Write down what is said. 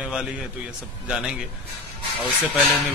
वाली है, तो ये सब जानेंगे। और उससे पहले।